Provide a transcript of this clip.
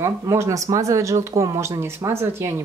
Можно смазывать желтком, можно не смазывать, я не